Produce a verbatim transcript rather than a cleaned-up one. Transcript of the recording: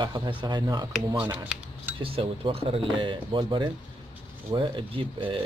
لاحظ هسه هاي هنا اكو ممانعه، شو تسوي؟ توخر ال ball bearing وتجيب.